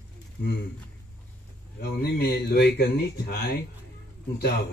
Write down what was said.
Lou nimei luai kan ni thei, ntaw.